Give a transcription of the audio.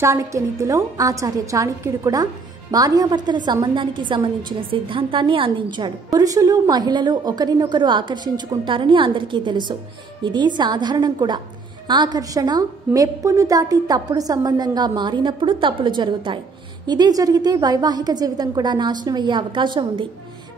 చాణక్య నీతిలో ఆచార్య చాణక్యుడు కూడా భార్యాభర్తల సంబంధానికి సంబంధించిన సిద్ధాంతాన్ని అందించాడు. పురుషులు మహిళలు ఒకరినొకరు ఆకర్షించుకుంటారని అందరికీ తెలుసు. ఇది సాధారణం కూడా. ఆకర్షణ మెప్పును దాటి తప్పుడు సంబంధంగా మారినప్పుడు తప్పులు జరుగుతాయి. ఇదే జరిగితే వైవాహిక జీవితం కూడా నాశనం అయ్యే అవకాశం ఉంది.